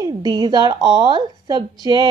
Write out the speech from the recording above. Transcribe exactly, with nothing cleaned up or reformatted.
These are all subjects.